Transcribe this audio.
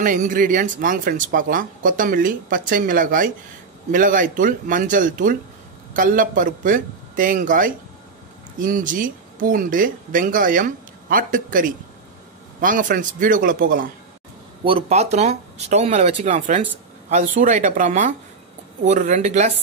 Ingredients வாங்க friends பார்க்கலாம். கொத்தமல்லி, பச்சை மிளகாய், மிளகாய்த்தூள், மஞ்சள் தூள், கடலப்பருப்பு, தேங்காய், இஞ்சி, பூண்டு, வெங்காயம், ஆட்டுக்கறி. வாங்க ஃப்ரெண்ட்ஸ் வீடியோக்குள்ளே போகலாம். ஒரு பாத்திரம் ஸ்டவ் மேலே வச்சுக்கலாம் ஃப்ரெண்ட்ஸ். அது சூடாயிட்ட அப்புறமா ஒரு 2 கிளாஸ்.